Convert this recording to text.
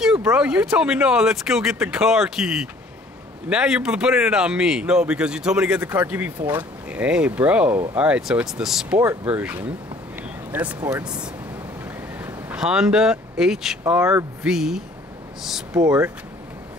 You, bro. You told me no, let's go get the car key. Now you're putting it on me. No, because you told me to get the car key before. Hey, bro. All right, so it's the sport version. Escorts. Honda HR-V Sport.